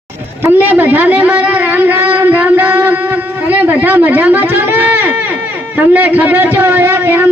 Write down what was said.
તમને બધાને મારા રામ રામ, રામ રામ. તમે બધા મજામાં છો ને? તમને ખબર છે અહીંયા કેમ?